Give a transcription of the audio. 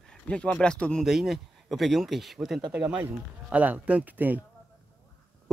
Gente, um abraço a todo mundo aí, né? Eu peguei um peixe, vou tentar pegar mais um. Olha lá, o tanto que tem aí.